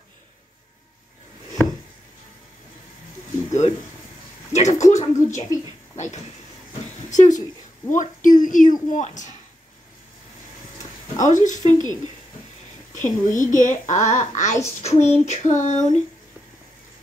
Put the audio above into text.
You good? Yes, of course I'm good, Jeffy. Like, seriously, what do you want? I was just thinking, can we get a ice cream cone?